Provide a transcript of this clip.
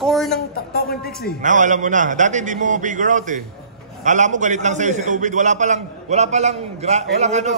Core ng Talk 'N Text eh. Now, alam mo na. Dati hindi mo figure out eh. Kala mo galit lang sa'yo si Tubid. Wala pa lang, walang ano.